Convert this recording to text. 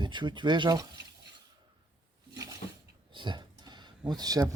Чуть вижав. Все. От ще.